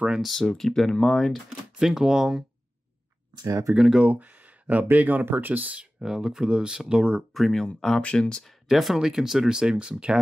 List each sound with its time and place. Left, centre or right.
0.2 s speech: centre
1.8 s speech: centre
3.7 s speech: right
4.0 s speech: right
6.0 s speech: centre
7.3 s speech: centre
7.6 s speech: centre
8.0 s speech: left
8.6 s speech: centre; by 10.1 s right